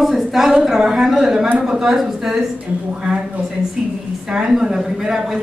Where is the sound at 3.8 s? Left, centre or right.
Centre.